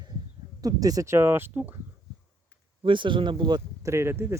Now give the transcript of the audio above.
Тут 1000 штук висаджено було, три ряди десь.